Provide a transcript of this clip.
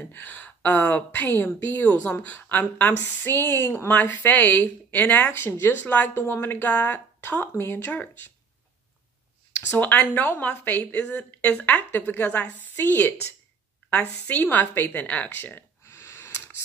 Paying bills. I'm seeing my faith in action, just like the woman of God taught me in church. So I know my faith is active because I see it. I see my faith in action.